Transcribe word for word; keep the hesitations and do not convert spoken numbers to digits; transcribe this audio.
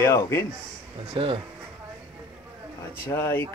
हो गए। अच्छा। अच्छा, एक।